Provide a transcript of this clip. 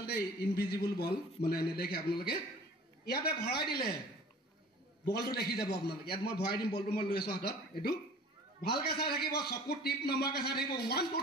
দেই, ইনভিজিবল বল, মানে নেদেখে আপোনালোকে। ইয়াতে ভৰাই দিলে বলটো দেখি যাব আপোনালোকে। ইয়াত মই ভৰাই দিম বলটো, মই লৈ আছো হাতত। এইটো ভালকে চাই থাকিব, চকু টিপ নমৰাকে চাই থাকিব। 1 2।